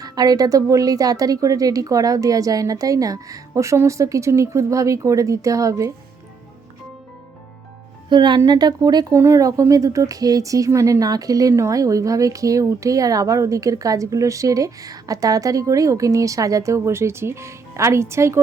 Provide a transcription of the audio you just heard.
আর এটা তো বললেই তাড়াতাড়ি করে রেডি করাও দেওয়া যায় না, তাই না? ও সমস্ত কিছু নিখুঁতভাবেই করে দিতে হবে। তো রান্নাটা করে কোনো রকমে দুটো খেয়েছি, মানে না খেলে নয়, ওইভাবে খেয়ে উঠেই আর আবার ওদিকের কাজগুলো সেরে আর তাড়াতাড়ি করেই ওকে নিয়ে সাজাতেও বসেছি। আর ইচ্ছাই।